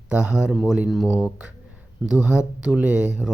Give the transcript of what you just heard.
তাহার মলিন মুখ, দুহাত তুলে।